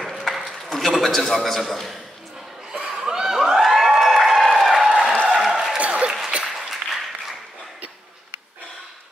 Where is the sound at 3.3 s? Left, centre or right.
Centre.